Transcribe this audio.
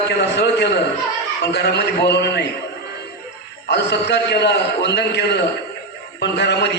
केला, सगळं केलं, पण घरामध्ये बोलावलं नाही. आज सत्कार केला, वंदन केलं, पण घरामध्ये.